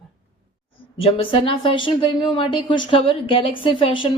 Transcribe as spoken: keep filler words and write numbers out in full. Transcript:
જંબુસરના fashion પ્રેમીઓ માટે ખુશખબર, Galaxy fashion.